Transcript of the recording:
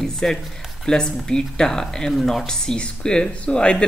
Z plus beta m naught c square. So either